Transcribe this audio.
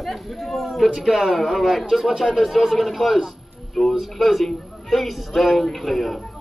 Good to go. All right, just watch out, those doors are going to close. Doors closing. Please stand clear.